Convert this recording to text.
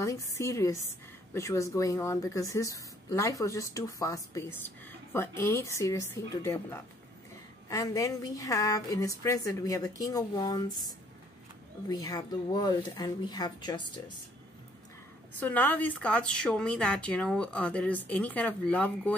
Nothing serious which was going on because his life was just too fast-paced for any serious thing to develop. And then we have in his present, we have the King of Wands, we have the World, and we have Justice. So none of these cards show me that, you know, there is any kind of love going.